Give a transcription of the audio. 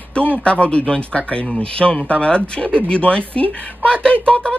Então não tava doidão de ficar caindo no chão, não tava nada, tinha bebido um assim, mas até então tava.